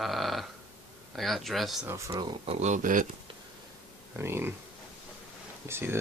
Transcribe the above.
I got dressed though for a little bit. I mean, you see this?